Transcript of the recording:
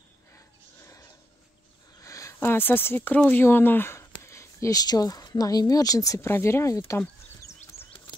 А со свекровью она еще на emergency проверяют там.